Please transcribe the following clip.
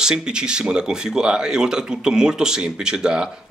Semplicissimo da configurare e oltretutto molto semplice da